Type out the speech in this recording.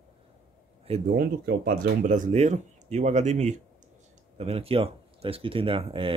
Redondo, que é o padrão brasileiro, e o HDMI. Tá vendo aqui, ó? Tá escrito ainda.